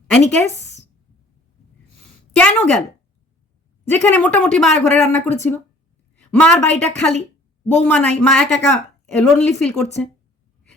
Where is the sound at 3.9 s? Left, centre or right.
Centre.